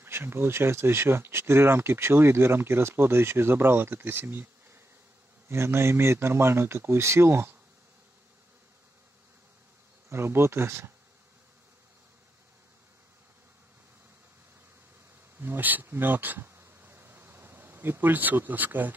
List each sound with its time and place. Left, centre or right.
0.0 s speech: right
10.0 s speech: right
15.3 s a sound: right